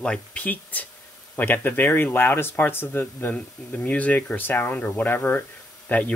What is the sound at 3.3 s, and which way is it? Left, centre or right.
Speech, centre.